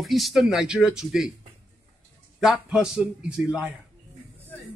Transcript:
Eastern Nigeria today, that person is a liar.